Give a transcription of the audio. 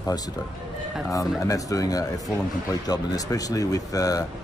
Supposed to do. And that's doing a full and complete job, and especially with